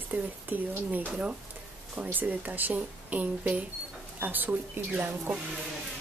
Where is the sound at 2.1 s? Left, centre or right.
Right.